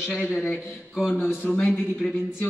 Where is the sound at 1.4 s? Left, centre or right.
Left.